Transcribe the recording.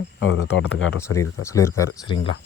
அவர் தோட்டத்துக்காரர் சொல்லியிருக்காரு. சரிங்களா?